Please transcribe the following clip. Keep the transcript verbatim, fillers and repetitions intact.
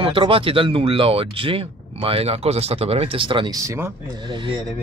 Siamo trovati dal nulla oggi, ma è una cosa stata veramente stranissima. Vero, è vero, è vero.